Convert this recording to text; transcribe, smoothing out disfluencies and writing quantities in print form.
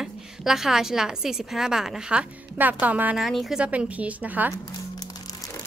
ราคาชิ้นละ 45 บาทนะคะ แบบต่อมานะนี้คือจะเป็นพีชนะคะ